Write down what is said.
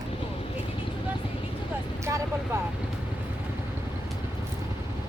এই যে লিচু গাছ, এই লিচু গাছ, তুমি কারে বলবা?